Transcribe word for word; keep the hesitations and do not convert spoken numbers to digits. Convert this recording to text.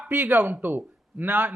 హ్యాపీగా ఉంటూ నా.